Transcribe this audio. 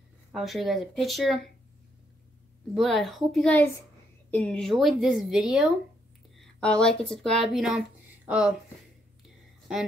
I'll show you guys a picture. But I hope you guys enjoyed this video. Like and subscribe, you know. And